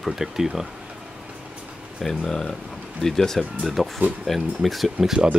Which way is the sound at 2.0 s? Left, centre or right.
Centre.